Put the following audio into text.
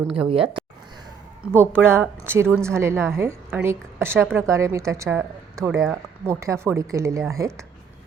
घेऊयात. भोपळा चिरून झालेला आहे आणि अशा प्रकारे मी त्याच्या थोड्या मोठ्या फोडी केलेल्या आहेत.